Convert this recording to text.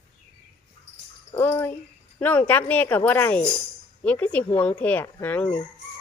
โอ้ย น้องจับแน่ก็บ่ได้ ยังคือสิหวงแท้หางนี่